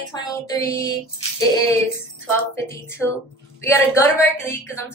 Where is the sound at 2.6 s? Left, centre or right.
Centre.